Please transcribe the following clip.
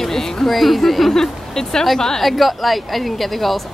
It's crazy. It's so fun. I didn't get the goals.